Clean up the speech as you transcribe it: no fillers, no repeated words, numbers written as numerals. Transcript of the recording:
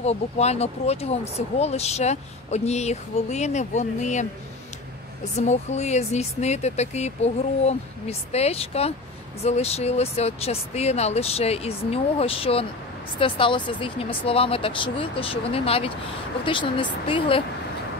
Буквально протягом всього лише однієї хвилини вони змогли здійснити такий погром містечка. Залишилася от частина лише із нього, що це сталося, за їхніми словами, так швидко, що вони навіть фактично не встигли.